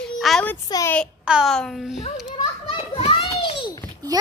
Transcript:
I would say, No, get off my bike!